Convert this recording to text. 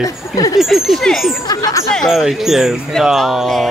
Very cute. Oh.